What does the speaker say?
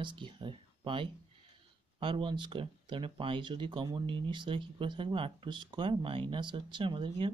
কি হয়? পাই আর one square. তার মানে পাই যদি কমন নিয়ে নিস, তাহলে কী করে থাকবে? আর two square minus হচ্ছে আমাদের কী হবে?